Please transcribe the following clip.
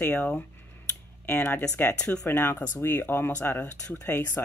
Sale. And I just got two for now because we almost out of toothpaste. So